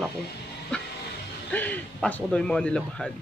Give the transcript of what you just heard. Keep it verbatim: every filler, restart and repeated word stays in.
Ako. Pasok daw yung mga nilabhan.